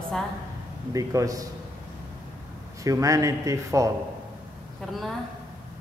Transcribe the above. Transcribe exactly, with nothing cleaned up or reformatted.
Because humanity fall. Karena.